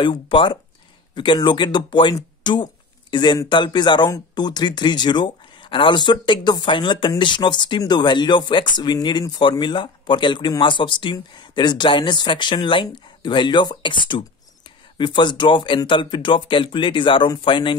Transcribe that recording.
bar. We can locate the point 2 is enthalpy is around 2330, and also take the final condition of steam, the value of X we need in formula for calculating mass of steam, that is dryness fraction line, the value of X2. We first draw enthalpy drop, calculate is around 590.